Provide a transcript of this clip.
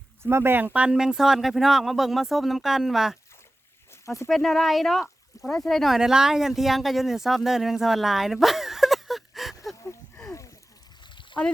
สิมาแบ่งปันแมงซอนกันพี่น้อง มาเบิ่งมาส้มน้ำกันว่าสิเป็นอะไรเนาะ พอได้สิได้หน่อยได้หลาย ยันเที่ยงก็อยู่นี่ซ่อมเด้อ แมงซอนหลายนะ